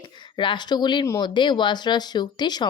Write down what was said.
রাষ্ট্রগুলির মধ্যে ওয়ারশ চুক্তি।